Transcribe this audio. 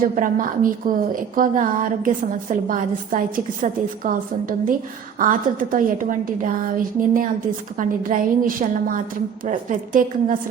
మీకు ఎక్కువగా ఆరోగ్య సమస్యలు బాధిస్తాయి. చికిత్స తీసుకోవాల్సి ఉంటుంది. ఆతృతతో ఎటువంటి నిర్ణయాలు తీసుకోకండి. డ్రైవింగ్ విషయంలో మాత్రం ప్రత్యేకంగా.